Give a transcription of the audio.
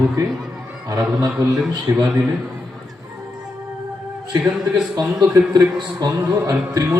প্রভুকে আরাধনা করলেন, সেবা দিলেন। সেখান থেকে স্কন্দ ক্ষেত্রে স্কন্ধ আর ত্রিমূল।